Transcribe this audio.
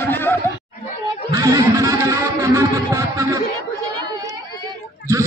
भाई लिस्ट बना के लाओ, प्रमाण पत्र प्राप्त कर लो। जो।